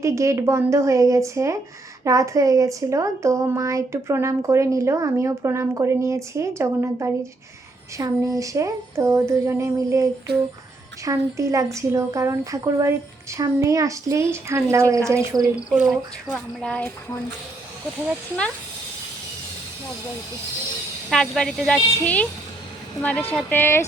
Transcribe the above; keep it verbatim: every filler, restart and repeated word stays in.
Gate বন্ধ হয়ে গেছে, রাত হয়ে গেছিলো, তো মা একটু প্রণাম করে নিল, আমিও প্রণাম করে নিয়েছি জগন্নাথ বাড়ির সামনে এসে। তো দুজনে মিলে একটু শান্তি লাগছিল, কারণ ঠাকুর বাড়ির সামনেই আসলেই ঠান্ডা হয়ে যায় শরীর পুরো। আমরা এখন কোথায় যাচ্ছি মা? রাজবাড়িতে। রাজবাড়িতে যাচ্ছি তোমাদের সাথে।